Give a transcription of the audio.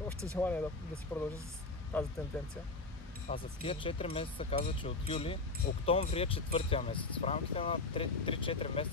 Още желание да си продължа с тази тенденция. А за тия 4 месеца каза, че от юли, октомври е четвъртия месец. В рамките на 3-4 месеца.